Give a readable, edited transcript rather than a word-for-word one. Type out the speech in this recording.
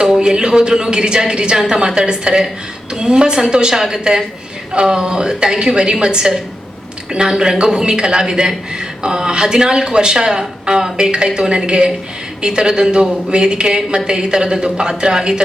So ಎಲ್ಲಿ ಹೋದ್ರೂ ಗಿರಿಜಾ ಗಿರಿಜಾ ಅಂತ ಮಾತಾಡಿಸ್ತಾರೆ. ತುಂಬ ಸಂತೋಷ ಆಗುತ್ತೆ. Thank you very much, sir. ನಾನು ರಂಗಭೂಮಿ ಕಲಾವಿದೆ. 14 ವರ್ಷ ಬೇಕಾಯಿತು ನನಗೆ ಈ ಥರದೊಂದು ವೇದಿಕೆ ಮತ್ತು ಈ ಥರದೊಂದು ಪಾತ್ರ, ಈ ಥರ.